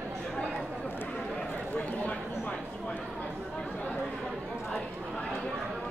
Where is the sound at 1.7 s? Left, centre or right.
Left.